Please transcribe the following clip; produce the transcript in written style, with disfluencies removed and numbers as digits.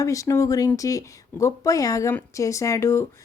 విష్ణువు గురించి గొప్ప యాగం చేశాడు.